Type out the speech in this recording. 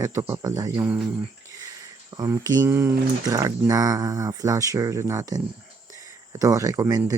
Ito pa pala yung King Drag na flasher natin. Ito, recommended.